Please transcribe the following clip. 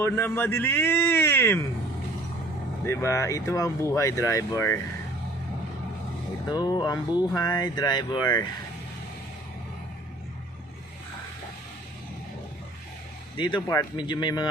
Na madilim. 'Di ba? Ito ang buhay driver. Ito ang buhay driver. Dito part medyo may mga